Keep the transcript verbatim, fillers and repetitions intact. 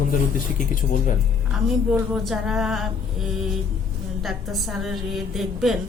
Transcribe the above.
বোনদের উদ্দেশ্যে কি কিছু বলবেন? আমি বলবো, যারা এই ডাক্তার স্যারের ইয়ে দেখবেন।